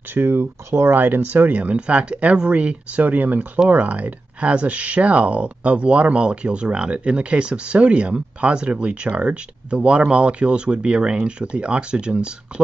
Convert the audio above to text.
to chloride and sodium. In fact, every sodium and chloride has a shell of water molecules around it. In the case of sodium, positively charged, the water molecules would be arranged with the oxygens